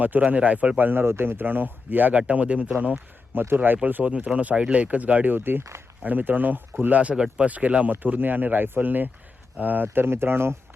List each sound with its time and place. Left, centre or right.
0.0 s speech: right
0.8 s speech: right
1.0 s speech: right
3.3 s speech: right
4.0 s speech: right
7.0 s speech: right